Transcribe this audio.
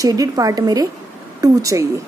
Shaded part मेरे 2 चाहिए।